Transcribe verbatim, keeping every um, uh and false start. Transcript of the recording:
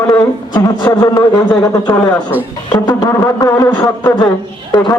চিকিৎসার জন্য এই জায়গাতে চলে আসে। কিন্তু দুর্ভাগ্য হলেও সত্য যে এখানে।